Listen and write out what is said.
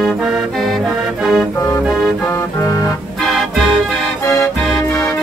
(no speech)